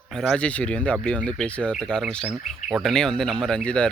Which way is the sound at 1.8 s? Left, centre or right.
Centre.